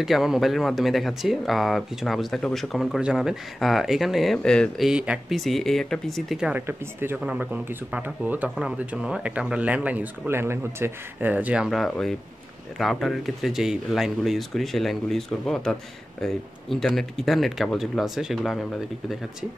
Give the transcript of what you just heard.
আমার মোবাইলের মাধ্যমে দেখাচ্ছি, কিছু না বুঝে থাকলে অবশ্যই কমেন্ট করে জানাবেন। এখানে এই এক পিসি, এই একটা পিসি থেকে আরেকটা পিসিতে যখন আমরা কোনো কিছু পাঠাবো তখন আমাদের জন্য একটা আমরা ল্যান্ডলাইন ইউজ করবো। ল্যান্ডলাইন হচ্ছে যে আমরা ওই রাউটারের ক্ষেত্রে যেই লাইনগুলো ইউজ করি সেই লাইনগুলো ইউজ করবো, অর্থাৎ ইন্টারনেট ইথারনেট কেবল যেগুলো আছে সেগুলো আমি আপনাদেরকে একটু দেখাচ্ছি।